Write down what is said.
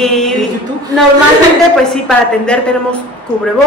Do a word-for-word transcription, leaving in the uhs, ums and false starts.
Y YouTube. Normalmente, pues sí, para atender tenemos cubrebocas.